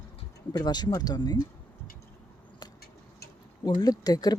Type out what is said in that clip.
ఇప్పుడు వర్షం పడుతుంది. ఒళ్ళు దగ్గర.